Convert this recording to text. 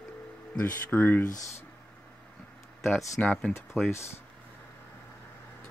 There's screws that snap into place.